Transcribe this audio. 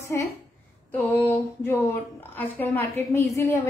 हैं तो जो आजकल मार्केट में इजीली।